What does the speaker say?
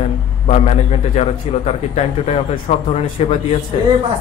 বা ম্যানেজমেন্টে যারা ছিল তারা কি time to time আপনার সব ধরনের সেবা দিয়েছে?